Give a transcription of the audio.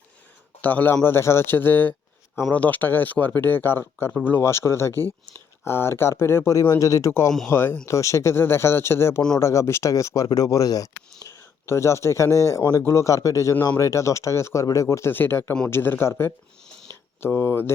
তাহলে আমরা দেখা যাচ্ছে যে আমরা 10 টাকা স্কোয়ার ফিটে কার্পেটগুলো ওয়াশ করে থাকি। আর কার্পেটের পরিমাণ যদি একটু কম হয় তো সেক্ষেত্রে দেখা যাচ্ছে যে 15 টাকা 20 টাকা স্কোয়ার ফিটেও পড়ে যায়। তো জাস্ট এখানে অনেকগুলো কার্পেট, এই জন্য আমরা এটা 10 টাকা স্কোয়ার ফিটে করতেছি। এটা একটা মসজিদের কার্পেট। তো।